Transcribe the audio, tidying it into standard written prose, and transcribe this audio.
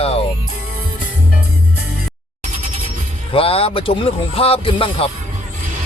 ว ครับมาชมเรื่องของภาพกันบ้างครับ